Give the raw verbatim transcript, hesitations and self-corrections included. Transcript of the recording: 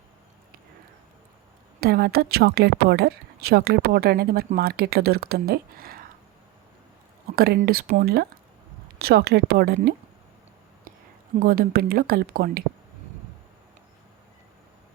తర్వాత chocolate powder. Chocolate powder అనేది మనకి మార్కెట్లో దొరుకుతుంది. ఒక రెండు స్పూన్ల చాక్లెట్ పౌడర్ని గోధుమ పిండిలో కలుపుకోండి.